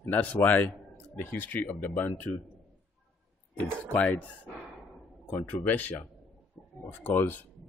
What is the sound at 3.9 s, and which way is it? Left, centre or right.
Speech, centre.